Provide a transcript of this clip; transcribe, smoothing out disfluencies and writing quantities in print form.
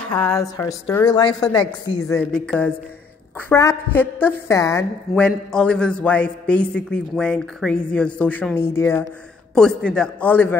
Has her storyline for next season because crap hit the fan when Oliver's wife basically went crazy on social media, posting that Oliver